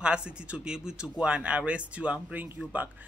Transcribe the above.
Capacity to be able to go and arrest you and bring you back.